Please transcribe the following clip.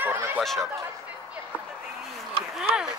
Площадки.